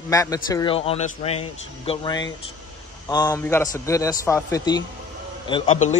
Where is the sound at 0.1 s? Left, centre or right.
Centre.